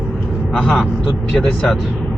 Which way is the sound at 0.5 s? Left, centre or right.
Left.